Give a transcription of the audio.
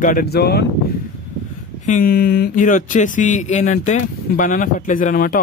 Garden zone. ఇది వచ్చేసి ఏంటంటే బనానా ఫర్టిలైజర్ అనమాట.